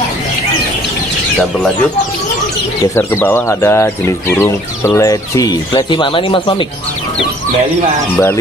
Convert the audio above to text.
Dan berlanjut, geser ke bawah ada jenis burung pleci. Pleci mana nih Mas Mamik? Bali Mas. Bali.